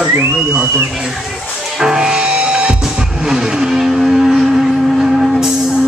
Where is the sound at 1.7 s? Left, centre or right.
Centre.